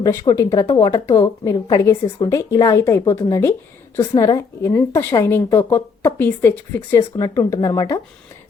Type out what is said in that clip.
Brush కొట్టిన తర్వాత వాటర్తో మీరు కడిగేసేసుకుంటే ఇలా అయితే అయిపోతుందండి. చూస్తున్నారా ఎంత షైనింగ్తో కొత్త పీస్ తెచ్చి ఫిక్స్ చేసుకున్నట్టు ఉంటుందన్నమాట.